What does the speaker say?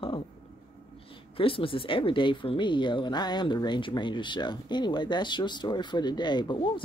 Christmas is every day for me, yo, and I am the Ranger Manger Show. Anyway, that's your story for today. But what was